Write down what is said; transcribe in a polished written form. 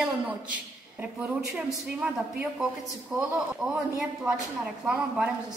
Noć. Preporučujem svima da piju kokicu kolu, ovo nije plaćena reklama, barem za